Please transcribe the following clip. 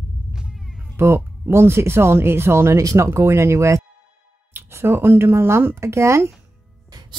But once it's on, it's on and it's not going anywhere. So under my lamp again.